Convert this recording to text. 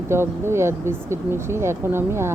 টক দই আর বিস্কিট মিশিয়ে এখন আমি।